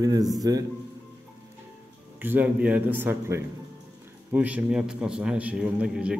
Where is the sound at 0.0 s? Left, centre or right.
Centre.